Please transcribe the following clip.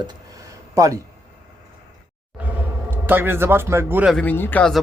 Pali. Tak więc zobaczmy górę wymiennika.